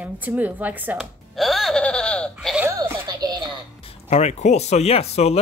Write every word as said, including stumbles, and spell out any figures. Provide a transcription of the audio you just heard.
To move like so. Oh, hello, Papagena. All right, cool. So yeah, so let's